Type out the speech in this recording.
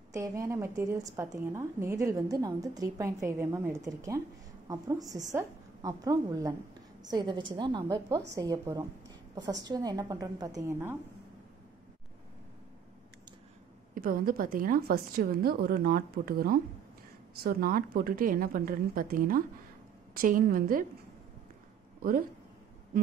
தேவையான மெட்டீரியல்ஸ் பார்த்தீங்கன்னா நீடில் வந்து நான் வந்து 3.5 mm எடுத்திருக்கேன். அப்புறம் சிசர், அப்புறம் உள்ளன். ஸோ இதை வச்சு தான் நம்ம இப்போ செய்ய போகிறோம். இப்போ ஃபஸ்ட்டு வந்து என்ன பண்ணுறோன்னு பார்த்தீங்கன்னா, இப்போ வந்து பார்த்தீங்கன்னா ஃபஸ்ட்டு வந்து ஒரு நாட் போட்டுக்கிறோம். ஸோ not போட்டுட்டு என்ன பண்ணுறேன்னு பார்த்தீங்கன்னா செயின் வந்து ஒரு